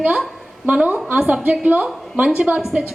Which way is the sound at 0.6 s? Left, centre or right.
Right.